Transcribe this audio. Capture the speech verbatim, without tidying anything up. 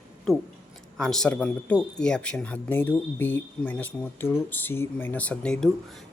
Two. Answer ಬಂದ್ಬಿಟ್ಟು A option ಹದಿನೈದು, B minus ಮೂವತ್ತೇಳು, ಸಿ ಮೈನಸ್ ಹದಿನೈದು.